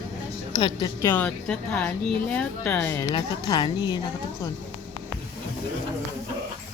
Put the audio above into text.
ก็จะจอดสถานีแล้วแต่ละสถานีนะคะทุกคน